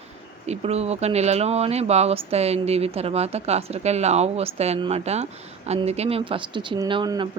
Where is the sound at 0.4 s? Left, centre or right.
Right.